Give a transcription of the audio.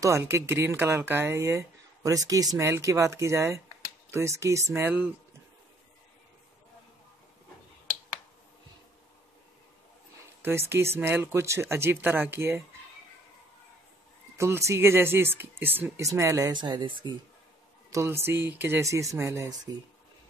तो हल्के green colour का है ये। और इसकी स्मेल की बात की जाए तो इसकी स्मेल कुछ अजीब तरह की है, तुलसी के जैसी इसकी स्मेल है, शायद इसकी तुलसी के जैसी स्मेल है इसकी।